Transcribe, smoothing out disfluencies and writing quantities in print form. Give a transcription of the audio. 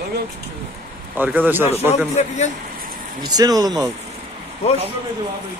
Arkadaşlar bakın. Gitsene oğlum al. Koş.